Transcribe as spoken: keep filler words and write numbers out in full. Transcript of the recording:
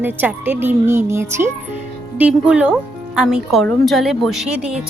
চারটে ডিম নিয়ে নিয়েছি। ডিমগুলো আমি গরম জলে বসিয়ে দিয়েছি।